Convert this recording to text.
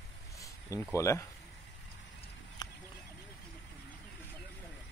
In ko le.